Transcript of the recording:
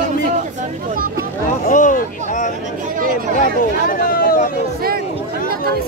Oh, ang Team Bravo. Sir, kami.